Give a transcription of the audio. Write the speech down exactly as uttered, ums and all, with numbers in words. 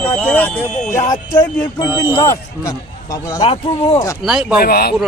आजचे बिलकुल बिंदास बापू भाऊ. नाही भाऊ.